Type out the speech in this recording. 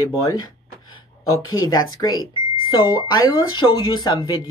Okay, that's great. So I will show you some videos.